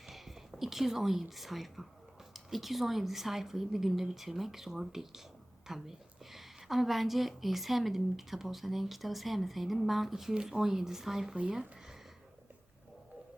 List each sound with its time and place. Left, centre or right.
0.0 s a woman's voice: centre